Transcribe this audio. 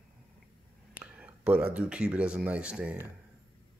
But I do keep it as a nightstand.